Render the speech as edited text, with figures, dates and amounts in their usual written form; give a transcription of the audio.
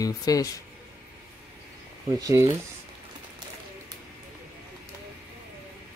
New fish, which is.